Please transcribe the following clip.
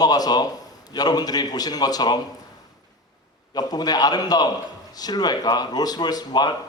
넘어가서 여러분들이 보시는 것처럼 옆부분의 아름다운 실루엣과 롤스로이스.